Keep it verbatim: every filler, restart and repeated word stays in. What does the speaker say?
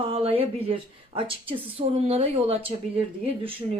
Bağlayabilir. Açıkçası sorunlara yol açabilir diye düşünüyorum.